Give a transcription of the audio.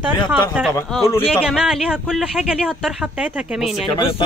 ليها الطرحة طبعا، كله ليه طرحة. دي يا جماعة ليها كل حاجة، ليها الطرحة بتاعتها كمان. يعني بصوا.